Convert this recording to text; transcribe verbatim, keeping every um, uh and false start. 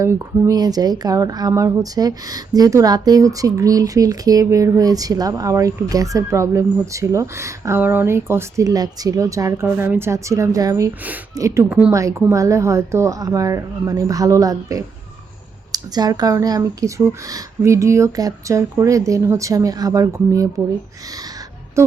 আমি ঘুমিয়ে যাই, কারণ আমার হচ্ছে যেহেতু রাতে হচ্ছে গ্রিল ট্রিল খেয়ে বের হয়েছিলাম, আমার একটু গ্যাসের প্রবলেম হচ্ছিল, আমার অনেক অস্থির লাগছিল, যার কারণে আমি চাচ্ছিলাম যে আমি একটু ঘুমাই, ঘুমালে হয়তো আমার মানে ভালো লাগবে। যার কারণে আমি কিছু ভিডিও ক্যাপচার করে দেন হচ্ছে আমি আবার ঘুমিয়ে পড়ি। তো।